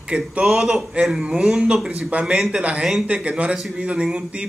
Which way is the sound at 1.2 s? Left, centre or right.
Centre.